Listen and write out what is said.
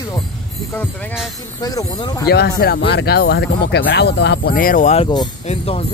Y cuando te vengan a decir suegro, vos no lo vas a Ya vas a ser amargado, vas a ser como que bravo te vas a poner o algo. Entonces.